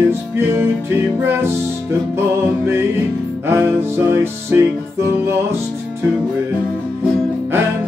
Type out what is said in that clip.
His beauty rest upon me as I seek the lost to win. And